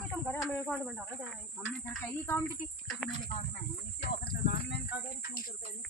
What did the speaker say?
तुम घर हमें अकाउंट में डालो। हमने फिर कही अकाउंट की, तो मेरे अकाउंट में है नहीं, और फिर प्रधान ने कहा कि 300 रुपये।